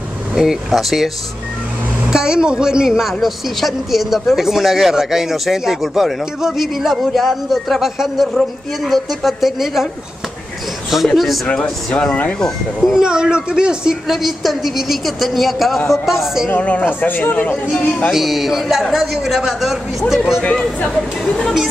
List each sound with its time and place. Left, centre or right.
0.3 s a woman's voice: centre
2.0 s a woman's voice: centre
11.1 s a woman's voice: centre
11.4 s speech: centre
12.1 s speech: left
13.0 s speech: centre
14.0 s a woman's voice: centre
16.4 s speech: left
18.1 s a woman's voice: centre